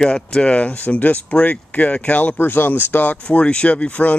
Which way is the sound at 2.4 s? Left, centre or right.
Left.